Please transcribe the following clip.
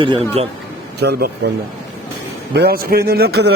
Gel. Gel bak bana. Beyaz peynir ne kadar?